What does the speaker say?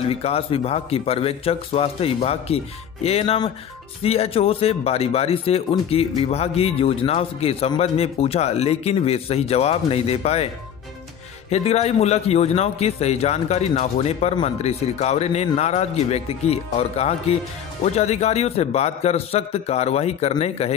विकास विभाग की पर्यवेक्षक, स्वास्थ्य विभाग की ANM CHO से बारी बारी से उनकी विभागीय योजनाओं के संबंध में पूछा, लेकिन वे सही जवाब नहीं दे पाए। हितग्राही मूलक योजनाओं की सही जानकारी न होने पर मंत्री श्री कावरे ने नाराजगी व्यक्त की और कहा कि उच्च अधिकारियों से बात कर सख्त कार्रवाई करने कहे।